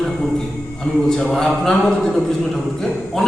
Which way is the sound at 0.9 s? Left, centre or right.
Centre.